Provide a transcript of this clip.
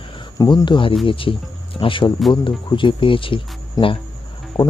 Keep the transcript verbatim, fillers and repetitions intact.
বন্ধু হারিয়েছি, আসল বন্ধু খুঁজে পেয়েছি। না। কোনো।